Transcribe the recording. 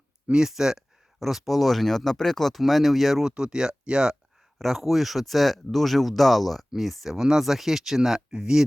місце розположення. От, наприклад, у мене в яру тут я рахую, що це дуже вдало місце. Вона захищена від